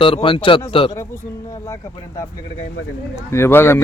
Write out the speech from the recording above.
75. हजारापासून लाखापर्यंत आपल्याकडे काही बघायला मिळेल. हे बघा.